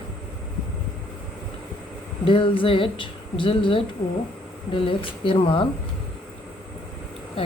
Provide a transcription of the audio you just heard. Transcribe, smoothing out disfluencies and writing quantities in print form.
Del Z ও del x এর মান।